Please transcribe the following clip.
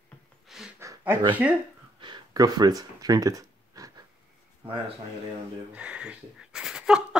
Atje? Go for it. Drink it. Maar dat is lang geleden, duivel. Rustig.